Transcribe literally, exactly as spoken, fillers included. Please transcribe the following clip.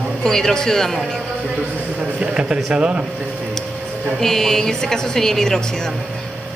Con hidróxido de amonio. ¿El catalizador? Eh, en este caso sería el hidróxido de amonio.